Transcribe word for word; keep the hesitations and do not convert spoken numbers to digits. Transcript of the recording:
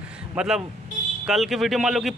मतलब कल के वीडियो मान लो कि।